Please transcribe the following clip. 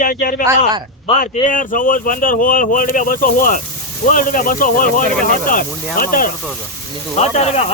11 રૂપિયા, 12, 13, 14, 15, 16, 16 રૂપિયા, 216, 16 રૂપિયા, 216, 16 રૂપિયા, 17, 17, 17 રૂપિયા.